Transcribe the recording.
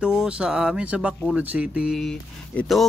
Sa amin sa Bacolod City. Ito.